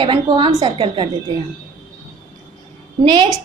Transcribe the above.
7 को हम सर्कल कर देते हैं। नेक्स्ट।